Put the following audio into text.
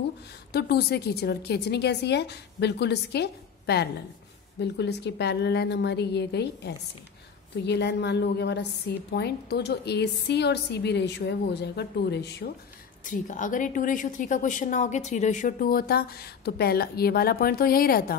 तो 2 से खींच रहे, और खींचनी कैसी है, बिल्कुल इसके पैरेलल, बिल्कुल इसकी पैरेलल लाइन हमारी ये गई ऐसे। तो ये लाइन मान लो हो गया हमारा सी पॉइंट, तो जो AC और CB ratio है वो हो जाएगा 2:3 का। अगर ये 2:3 का क्वेश्चन ना हो गया, 3:2 होता तो पहला ये वाला पॉइंट तो यही रहता।